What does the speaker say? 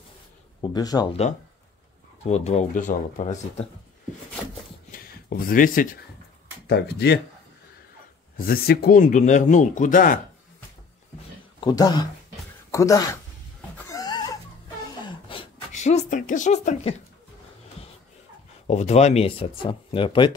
Убежал, да? Вот два убежало паразита. Взвесить. Так, где? За секунду нырнул. Куда? Куда? Куда? Шустрики, шустрики. В 2 месяца. Поэтому.